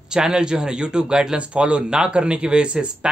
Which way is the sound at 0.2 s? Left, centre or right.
Centre.